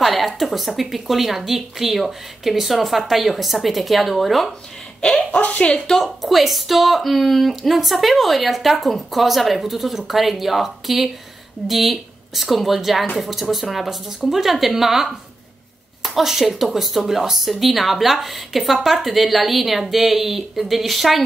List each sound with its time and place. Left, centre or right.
0.0 s a sound: centre
0.4 s a woman's voice: centre
5.3 s a woman's voice: left
5.7 s speech: centre